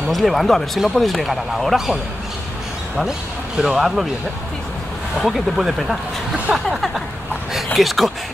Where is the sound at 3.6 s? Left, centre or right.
Centre.